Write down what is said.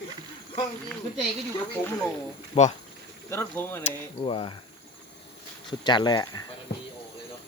กุญแจก็อยู่กับผมโหน บ่ ก็รถผมอะไร ว้าสุดจัดเลยอะ บารมีออกเลยเนาะ